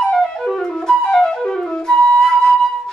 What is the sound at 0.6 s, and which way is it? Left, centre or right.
Flute, centre.